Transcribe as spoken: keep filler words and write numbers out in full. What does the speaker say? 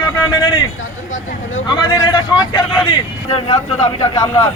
আপনারা মেনে নিন, আমাদের এটা সংস্কার করে দিন। ন্যায্য দাবিটাকে আমরা।